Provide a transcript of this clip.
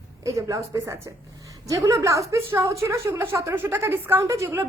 এই যে blouse piece আছে। যেগুলো ব্লাউজ পিস সহ ছিল সেগুলো 1700 টাকা ডিসকাউন্টে, যেগুলো।